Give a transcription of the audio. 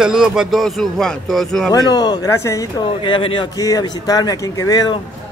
Saludos para todos sus fans, todos sus amigos. Bueno, gracias, Ñeñito, que hayas venido aquí a visitarme aquí en Quevedo.